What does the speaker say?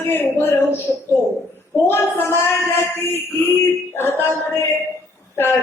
उभं राहू शकतो? कोण समाजाची गीत हातामध्ये?